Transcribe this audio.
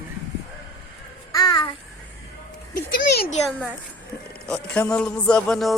Aa, bitti mi videomuz? Kanalımıza abone ol.